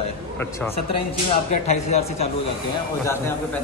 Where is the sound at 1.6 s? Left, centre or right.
Centre.